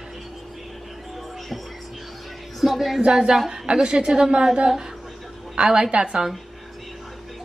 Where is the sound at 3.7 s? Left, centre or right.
Right.